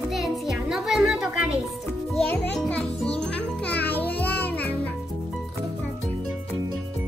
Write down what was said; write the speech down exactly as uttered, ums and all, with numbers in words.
No podemos tocar esto. Y es de cocina con ayuda de mamá y papá.